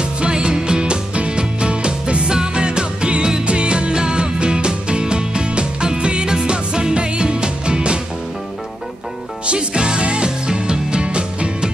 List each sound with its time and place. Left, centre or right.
0.2 s music: right
9.5 s music: right